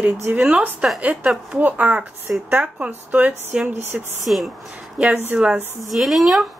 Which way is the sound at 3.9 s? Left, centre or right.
Centre.